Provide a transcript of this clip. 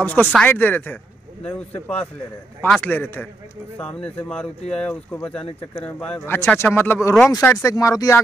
अब उसको साइड दे रहे थे? नहीं, उससे पास ले रहे थे। पास ले रहे थे। सामने से मारुति आया, उसको बचाने के चक्कर में बाएं। अच्छा, मतलब रॉन्ग साइड से एक मारुति आ।